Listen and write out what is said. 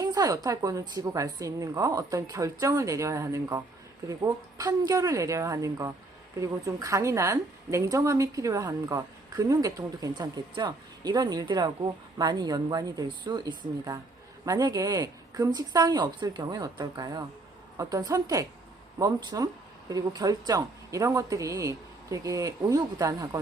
행사 여탈권을 쥐고 갈 수 있는 거, 어떤 결정을 내려야 하는 거, 그리고 판결을 내려야 하는 거, 그리고 좀 강인한 냉정함이 필요한 것, 금융계통도 괜찮겠죠? 이런 일들하고 많이 연관이 될 수 있습니다. 만약에 금식상이 없을 경우에는 어떨까요? 어떤 선택, 멈춤, 그리고 결정 이런 것들이 되게 우유부단하거나.